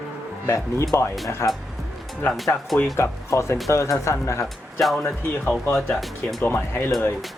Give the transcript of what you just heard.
แบบนี้บ่อยนะครับ หลังจากคุยกับ call center สั้นๆนะครับ เจ้าหน้าที่เขาก็จะเคลมตัวใหม่ให้เลย